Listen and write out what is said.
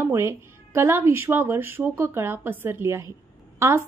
कलाविश्वावर शोककळा पसरली आहे. आज.